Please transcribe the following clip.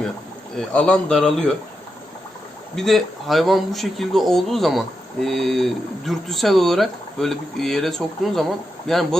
Alan daralıyor. Bir de hayvan bu şekilde olduğu zaman dürtüsel olarak böyle bir yere soktuğun zaman yani.